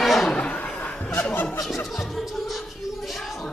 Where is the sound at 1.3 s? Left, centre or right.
Left.